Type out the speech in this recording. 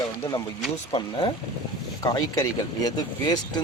வந்து நம்ம யூஸ் பண்ண காய்கறிகள் எது வேஸ்ட்டுன்னு.